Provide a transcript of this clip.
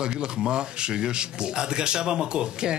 להגיד לך מה שיש פה. הדגשה במקום. כן.